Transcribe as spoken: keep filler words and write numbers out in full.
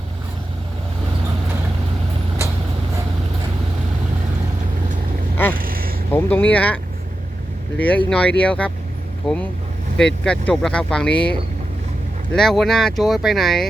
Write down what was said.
อ่ะ ผมตรงนี้นะฮะ เหลืออีกหน่อยเดียวครับ ผมเสร็จก็จบแล้วครับฝั่งนี้ แล้วหัวหน้าโจยไปไหน